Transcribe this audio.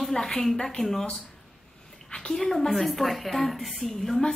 La agenda que nos... Aquí era lo más Nuestra agenda. importante, sí, lo más